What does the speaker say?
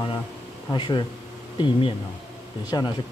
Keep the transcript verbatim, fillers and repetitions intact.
呢，它是地面哦，底下呢是。